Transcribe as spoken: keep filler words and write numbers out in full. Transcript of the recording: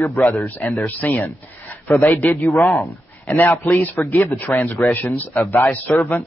Your brothers and their sin, for they did you wrong. And now please forgive the transgressions of thy servant.